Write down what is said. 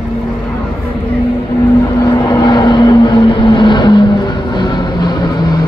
(no speech)